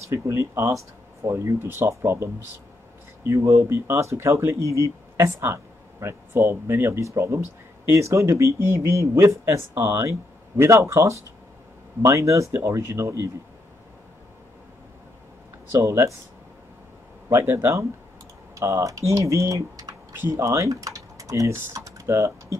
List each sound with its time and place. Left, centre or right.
0.1 s speech: right
15.7 s speech: right
17.3 s speech: right
20.2 s speech: right